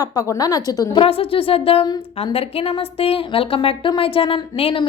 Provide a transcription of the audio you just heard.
తప్పకుండా నచ్చుతుంది. ప్రాసెస్ చూసేద్దాం. అందరికీ నమస్తే, welcome back to my channel. నేను